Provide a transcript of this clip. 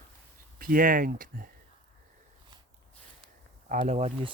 Piękny. Ale ładnie.